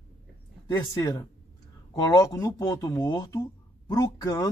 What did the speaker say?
Terceira. Coloco no ponto morto, para o canto.